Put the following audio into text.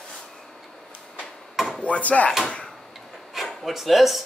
What's that? What's this?